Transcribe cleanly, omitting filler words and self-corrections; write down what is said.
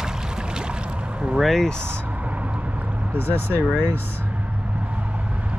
Race. Does that say race?